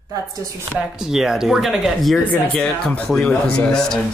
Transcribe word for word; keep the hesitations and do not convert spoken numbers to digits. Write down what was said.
That's disrespect. Yeah, dude. We're gonna get You're gonna get now. Completely possessed.